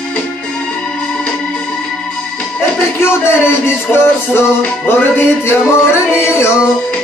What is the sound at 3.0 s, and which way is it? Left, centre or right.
Music, left.